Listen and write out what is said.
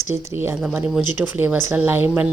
63 அந்த மாதிரி மொஜிட்டோ ஃப்ளேவர்ஸில் லைமன்.